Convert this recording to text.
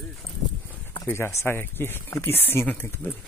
Você já sai aqui, tem piscina, tem tudo ali.